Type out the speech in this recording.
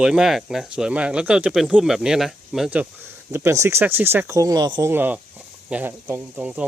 วยมากนะสวยมากแล้วก็จะเป็นพุ่มแบบนี้นะมันจะเป็นซิกแซกซิกแซกโค้งงอโค้งงอ นะฮะตรง